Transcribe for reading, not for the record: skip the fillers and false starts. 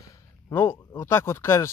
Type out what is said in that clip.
Ну, вот так вот кажется.